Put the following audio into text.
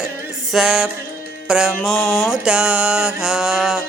സപ്രമോദാഃ.